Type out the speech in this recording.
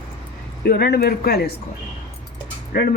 ఇగో 2 మిరపకాయలు వేసుకోవాలి. 2.